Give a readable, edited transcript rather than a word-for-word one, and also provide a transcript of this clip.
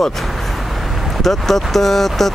Та-та-та-та.